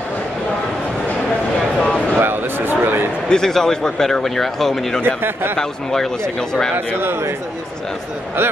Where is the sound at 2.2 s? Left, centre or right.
Right.